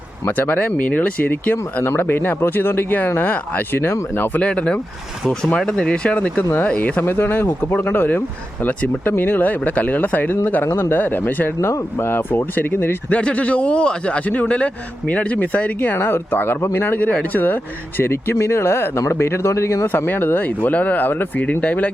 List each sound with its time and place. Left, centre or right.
0.3 s a man's voice: left
1.8 s speech: left
4.3 s a man's voice: centre
7.0 s a man's voice: left
11.6 s speech: left
13.1 s a man's voice: left
15.9 s speech: left
17.0 s speech: left
20.0 s a man's voice: left